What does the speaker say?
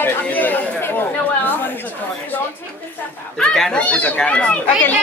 Noel, don't take the stuff out. It's a candle. These are candles. Okay.